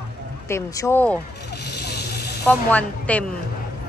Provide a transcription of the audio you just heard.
เต็มโชว์ ความม่วนเต็ม